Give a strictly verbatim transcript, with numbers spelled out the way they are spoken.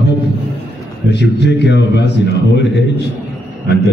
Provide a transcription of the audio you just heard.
Hope that she will take care of us in our old age and that.